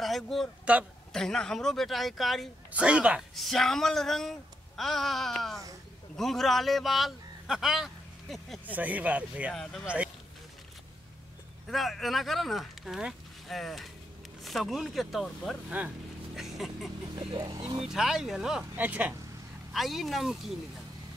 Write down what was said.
है गोर, तब तहिना हमरो बेटा है कारी। सही बात। श्यामल रंग, आ घुंघराले बाल। सही बात भैया। सही। एना करो ना, शगुन के तौर पर। हाँ। ई मिठाई भेलो। अच्छा। आ ई नमकीन भेल।